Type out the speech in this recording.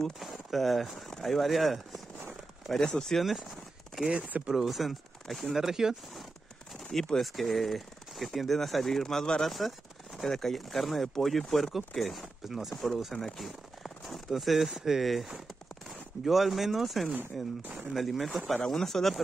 O sea, hay varias opciones que se producen aquí en la región y pues que tienden a salir más baratas que la carne de pollo y puerco que pues no se producen aquí. Entonces, yo al menos en alimentos para una sola persona.